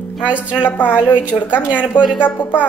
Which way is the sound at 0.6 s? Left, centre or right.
Left.